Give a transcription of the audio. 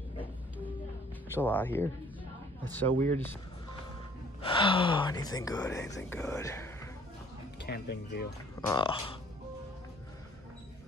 There's a lot here. That's so weird. Oh, anything good, anything good. Camping view. Oh.